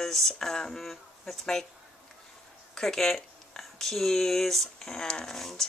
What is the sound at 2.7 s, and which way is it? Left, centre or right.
Speech, centre.